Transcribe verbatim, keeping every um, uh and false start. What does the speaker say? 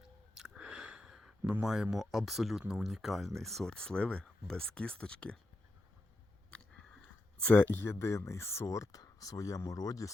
Ми маємо абсолютно унікальний сорт сливи без кісточки. Це єдиний сорт в своєму роді.